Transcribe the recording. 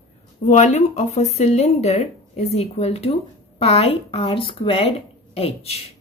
Volume of a cylinder is equal to pi r squared h.